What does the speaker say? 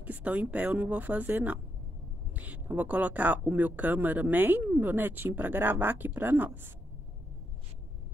Que estão em pé eu não vou fazer, não. Eu vou colocar o meu cameraman, meu netinho, pra gravar aqui pra nós.